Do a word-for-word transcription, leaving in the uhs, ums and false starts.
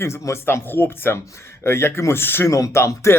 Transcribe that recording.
Якимось там хлопцям, е, якимось чином там.